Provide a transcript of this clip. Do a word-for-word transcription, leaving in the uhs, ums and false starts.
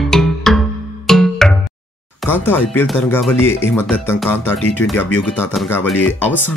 කාන්තා I P L තරගාවලියේ එහෙමත් නැත්නම් කාන්තා ටී ට්වෙන්ටි අභියෝගතා තරගාවලියේ අවසන්.